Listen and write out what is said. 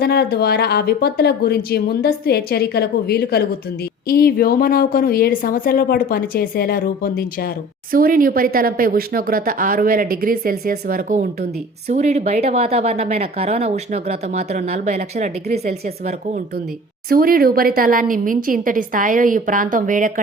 ద్వారా ఆ విపత్తుల గురించి ముందస్తు హెచ్చరికలకు వీలు కలుగుతుంది. ఈ వ్యోమనౌకను 7 సంవత్సరాల పాటు పనిచేసేలా రూపొందించారు. సూర్యుని ఉపరితలంపై ఉష్ణోగ్రత 6000 డిగ్రీ సెల్సియస్ వరకు ఉంటుంది. సూర్యుడి బయట వాతావరణమైన కరోనా ఉష్ణోగ్రత మాత్రం 40 లక్షల డిగ్రీ సెల్సియస్ వరకు ఉంటుంది. సూర్యుడి ఉపరితలాన్ని మించి ఇంతటి స్థాయిలో ఈ ప్రాంతం వేడెక్క.